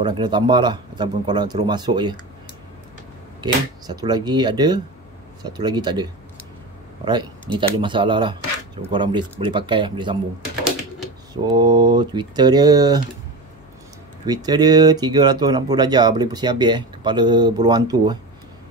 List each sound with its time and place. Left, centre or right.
0.0 s speech: centre
3.3 s speech: centre
7.1 s speech: centre
11.4 s speech: centre
14.2 s speech: centre